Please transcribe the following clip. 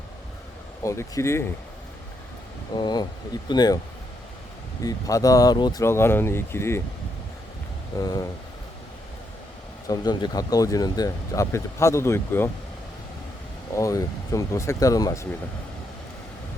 근데 길이 이쁘네요. 이 바다로 들어가는 이 길이 점점 이제 가까워지는데 앞에 이제 파도도 있고요. 좀 더 색다른 맛입니다.